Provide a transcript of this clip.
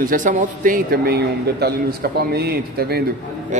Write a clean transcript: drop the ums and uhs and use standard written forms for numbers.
Essa moto tem também um detalhe no escapamento, tá vendo?